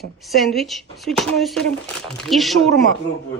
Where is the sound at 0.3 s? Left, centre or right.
Centre.